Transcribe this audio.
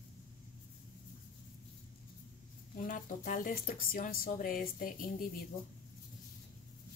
Una total destrucción sobre este individuo.